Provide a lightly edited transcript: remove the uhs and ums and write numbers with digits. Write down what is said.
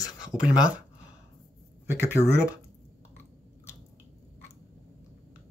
Open your mouth. Pick up your root up.